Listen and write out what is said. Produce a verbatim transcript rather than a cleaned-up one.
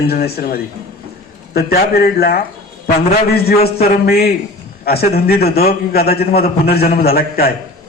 International मध्ये. तर त्या पिरियडला पंधरा वीस दिवस तर मी अशा धुंदीत होतो की कदाचित माझा पुनर्जन्म झाला की काय.